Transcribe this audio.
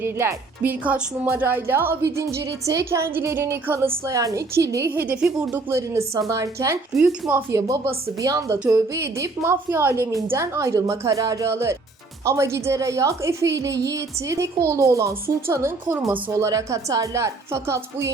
Birkaç numarayla Abidin Cirit'e kendilerini kanıtlayan ikili hedefi vurduklarını sanarken büyük mafya babası bir anda tövbe edip mafya aleminden ayrılma kararı alır. Ama gider ayak Efe ile Yiğit'i tek oğlu olan Sultan'ın koruması olarak atarlar. Fakat bu